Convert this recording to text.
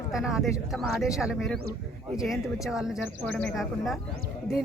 తమ ఆదేశాల మేరకు ఈ జయంతి ఉత్సవాలను జరుపుకోవడమే కాకుండా.